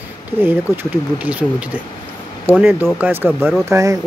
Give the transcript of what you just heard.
ठीक है, ये देखो छोटी बूटी इसमें मौजूद है। 1.75 का इसका बर होता है।